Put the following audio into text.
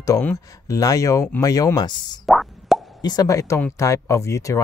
Itong leiomyomas? Isa ba itong type of uterine